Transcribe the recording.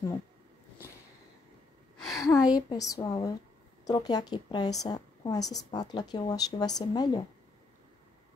Aí, pessoal, eu troquei aqui com essa espátula que eu acho que vai ser melhor.